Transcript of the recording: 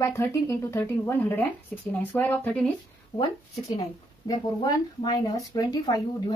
By 13 into 13, 169. Square of 13 is 169. Therefore 1 minus 25.